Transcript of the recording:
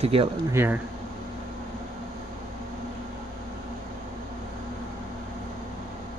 Together here.